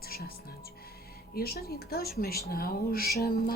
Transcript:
Trzasnąć. Jeżeli ktoś myślał, że ma